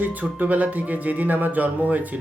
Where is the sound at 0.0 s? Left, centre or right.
Right.